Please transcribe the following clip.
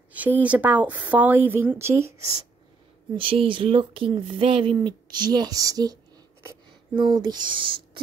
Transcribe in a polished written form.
She's about 5 inches and she's looking very majestic and all this.